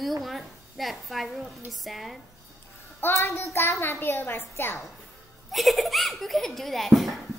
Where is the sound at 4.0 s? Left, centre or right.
Left.